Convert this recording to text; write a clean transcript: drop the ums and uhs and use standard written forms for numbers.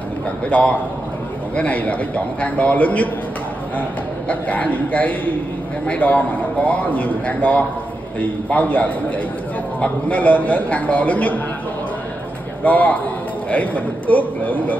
Mình cần phải đo, còn cái này là phải chọn thang đo lớn nhất. Tất cả những cái máy đo mà nó có nhiều thang đo thì bao giờ cũng vậy, bật nó lên đến thang đo lớn nhất, đo để mình ước lượng được.